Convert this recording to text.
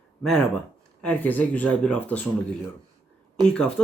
Merhaba, herkese güzel bir hafta sonu diliyorum. İlk hafta